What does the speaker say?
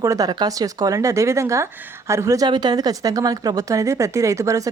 కూడా దరఖాస్తు చేసుకోవాలండి. అదేవిధంగా అర్హుల జాబితా అనేది ఖచ్చితంగా మనకి ప్రభుత్వం అనేది ప్రతి రైతు భరోసా.